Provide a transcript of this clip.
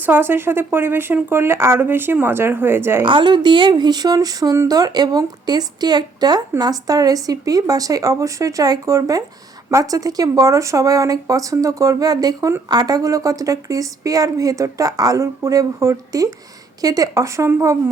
সসের সাথে পরিবেশন করলে আরও বেশি মজার হয়ে যায়। আলু দিয়ে ভীষণ সুন্দর এবং টেস্টি একটা নাস্তার রেসিপি বাসায় অবশ্যই ট্রাই করবেন। বাচ্চা থেকে বড় সবাই অনেক পছন্দ করবে। আর দেখুন আটাগুলো কতটা ক্রিস্পি আর ভেতরটা আলুর পুরে ভর্তি, খেতে অসম্ভব।